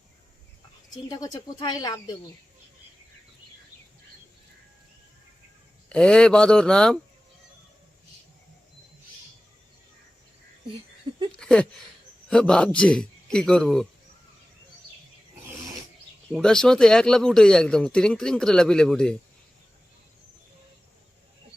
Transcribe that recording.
চিন্তা করছে কোথায় লাভ দেবো। এ বাদর নাম। ভাবছে কি করব। উঠার সময় তো এক লাফে উঠে যায় একদম, তিরিং তিরিং করে লাফিয়ে লাফিয়ে উঠে।